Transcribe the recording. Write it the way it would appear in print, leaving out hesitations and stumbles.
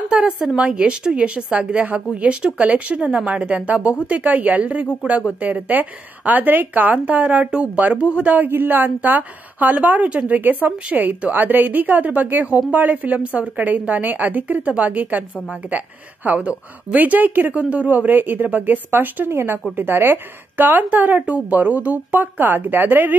Kantara cinema ಎಷ್ಟು ಯಶಸ್ಸಾಗಿದೆ ಹಾಗೂ ಎಷ್ಟು ಕಲೆಕ್ಷನ್ ಅನ್ನ ಮಾಡಿದೆ ಅಂತ ಬಹುತೇಕ ಎಲ್ರಿಗೂ ಕೂಡ ಗೊತ್ತೇ ಇರುತ್ತೆ. ಆದರೆ ಕಾಂತಾರ 2 ಬರಬಹುದಾಗಿಲ್ಲ ಅಂತ ಹಲವಾರು ಜನರಿಗೆ ಸಂಶಯ ಇತ್ತು. ಆದರೆ ಇದೀಗ ಅದ್ರ ಬಗ್ಗೆ ಹೊಂಬಾಳೆ ಫಿಲಮ್ಸ್ ಅವರ ಕಡೆಯಿಂದಾನೇ ಅಧಿಕೃತವಾಗಿ ಕನ್ಫರ್ಮ್ ಆಗಿದೆ. ಹೌದು, ವಿಜಯ್ ಕಿರಗಂದೂರು ಅವರೇ ಇದರ ಬಗ್ಗೆ ಸ್ಪಷ್ಟನೆಯನ್ನ ಕೊಟ್ಟಿದ್ದಾರೆ. ಕಾಂತಾರ 2 ಬರೋದು ಪಕ್ಕಾ ಆಗಿದೆ. ಆದರೆ